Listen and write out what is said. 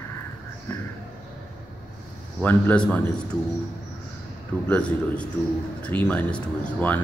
1 plus 1 is 2, 2 plus 0 is 2, 3 minus 2 is 1.